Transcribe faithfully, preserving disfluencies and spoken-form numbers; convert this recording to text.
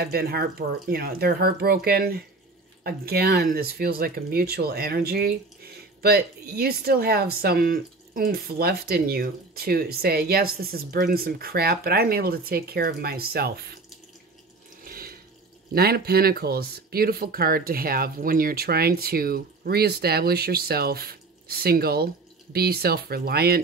Been heartbroken, you know, they're heartbroken. Again, this feels like a mutual energy, but you still have some oomph left in you to say, yes, this is burdensome crap, but I'm able to take care of myself. Nine of Pentacles, beautiful card to have when you're trying to reestablish yourself, single, be self-reliant.